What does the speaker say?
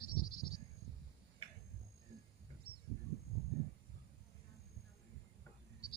(no speech)